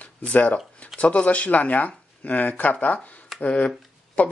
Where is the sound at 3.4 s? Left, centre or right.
Left.